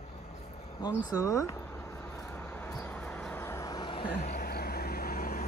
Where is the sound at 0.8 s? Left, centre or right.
Centre.